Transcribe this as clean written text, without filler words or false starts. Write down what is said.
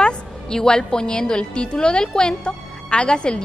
Igual poniendo el título del cuento, hagas el